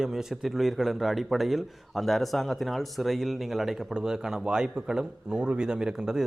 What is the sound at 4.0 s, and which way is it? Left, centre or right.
Speech, centre.